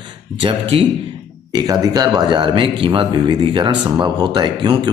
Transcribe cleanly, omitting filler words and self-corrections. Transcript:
जबकि एकाधिकार बाजार में कीमत विविधीकरण संभव होता है। क्यों?